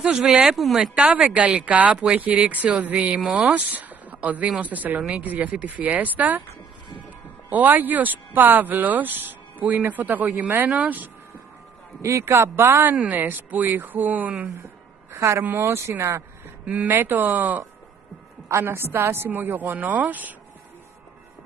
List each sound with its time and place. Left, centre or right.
0.0 s speech: centre
0.6 s speech: centre
0.9 s speech: centre
7.4 s speech: right
12.0 s speech: right
12.9 s speech: right
15.1 s speech: right
16.6 s speech: right
18.5 s speech: right